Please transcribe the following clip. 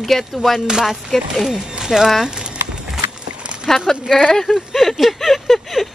Get one basket eh. Diba? Hakot girl.